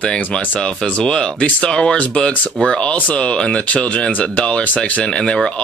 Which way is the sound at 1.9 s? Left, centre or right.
Left.